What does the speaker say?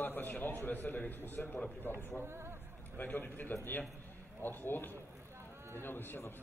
Impressionnante sous la selle d'Alex Roussel pour la plupart des fois. Vainqueur du prix de l'avenir, entre autres, gagnant aussi un obstacle.